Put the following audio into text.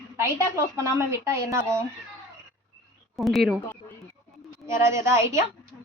டைட்டாக க்ளோஸ் பண்ணாமல் விட்டால் என்ன ஆகும்? பொங்கிரும். யாராவது ஏதாவது ஐடியா?